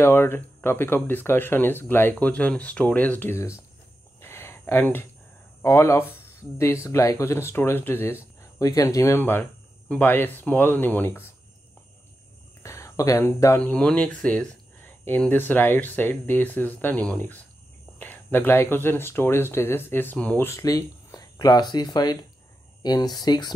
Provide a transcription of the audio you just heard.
Our topic of discussion is glycogen storage disease, and all of these glycogen storage disease we can remember by a small mnemonics. Okay, and the mnemonics is in this right side. This is the mnemonics. The glycogen storage disease is mostly classified in six